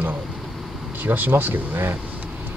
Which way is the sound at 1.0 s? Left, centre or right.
Right.